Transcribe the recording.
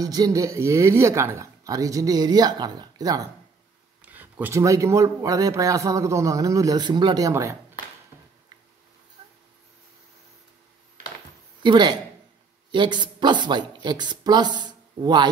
റീജിയന്റെ area കാണുക. ആ റീജിയന്റെ area കാണുക. ഇതാണ് ക്വസ്റ്റ്യൻ. വായിക്കുമ്പോൾ വളരെ പ്രയാസമാണെന്നൊക്കെ തോന്നുന്നു, അങ്ങനെയൊന്നുമില്ല, അത് സിമ്പിളായിട്ട് ഞാൻ പറയാം. ഇവിടെ x plus y, x plus y.